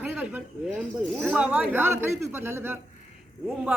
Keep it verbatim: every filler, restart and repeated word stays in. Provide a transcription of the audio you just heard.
கை காட்டு பாரு. ஊம்பாவா? மேல கை தூக்கி பாரு, நல்ல பேர். ஊம்பா.